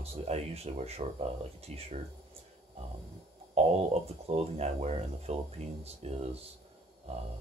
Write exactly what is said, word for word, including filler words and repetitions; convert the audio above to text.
I usually wear short, uh, like a t-shirt. Um, all of the clothing I wear in the Philippines is uh,